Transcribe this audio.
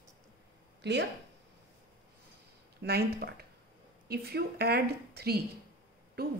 Clear? Ninth part. If you add 3 to